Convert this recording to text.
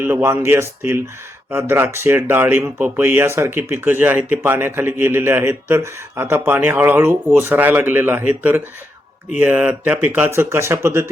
वांगी असतील, द्राक्षे, डाळिंब, पपई यासारखी पिकं जे आहेत ते पाण्याखाली गेलेले आहेत. तर आता पाणी हळूहळू ओसरायला लागलेलं आहे. तर त्या पिकाचं कशा पद्धतीने.